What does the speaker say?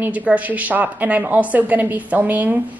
Need to grocery shop, and I'm also gonna be filming.